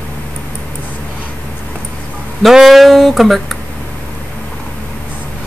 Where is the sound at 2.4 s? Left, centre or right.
Centre.